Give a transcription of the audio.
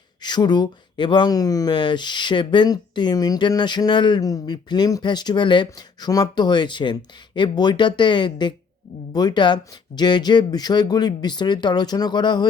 শুরু এবং seventh international film ফেস্টিভ্যালে সমাপ্ত হয়েছে। এই বইটা যে যে বিষয়গুলি বিস্তারিত আলোচনা করা হয়ে।